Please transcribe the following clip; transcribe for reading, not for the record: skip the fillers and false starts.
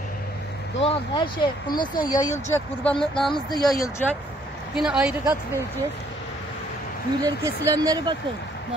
Doğal her şey. Bundan sonra yayılacak. Kurbanlıklarımız da yayılacak. Yine ayrı kat vereceğiz. Tüyleri kesilenlere bakın.